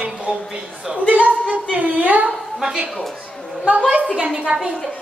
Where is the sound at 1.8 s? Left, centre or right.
Right.